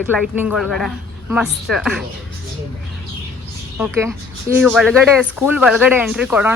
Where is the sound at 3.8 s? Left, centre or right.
Centre.